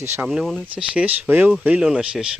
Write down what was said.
সামনে মনে হচ্ছে শেষ হয়েও হইল না শেষ।